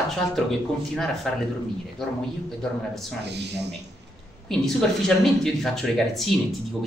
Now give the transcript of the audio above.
Faccio altro che continuare a farle dormire, dormo io e dorme la persona che è vicino a me. Quindi superficialmente io ti faccio le carezzine e ti dico che